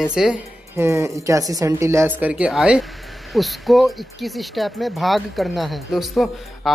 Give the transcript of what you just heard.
से 81 senti less करके आए, उसको 21 स्टेप में भाग करना है। दोस्तों।